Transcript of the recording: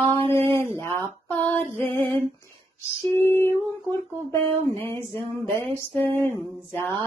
Soarele apare și un curcubeu ne zâmbește în zare.